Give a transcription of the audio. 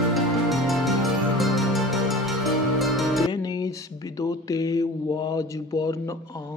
Denis Bidote was born on.